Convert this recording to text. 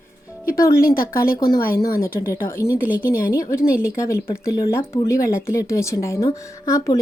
ഇപ്പോൾ ഉള്ളിയും തക്കാളിയൊക്കെ ഒന്ന് വഴന്ന് വന്നിട്ടുണ്ട് കേട്ടോ. ഇനി ഇതിലേക്ക് ഞാൻ ഒരു നെല്ലിക്ക വലുപ്പത്തിലുള്ള പുളി വെള്ളത്തിലിട്ട് വെച്ചിട്ടുണ്ടായിരുന്നു. ആ പുളി.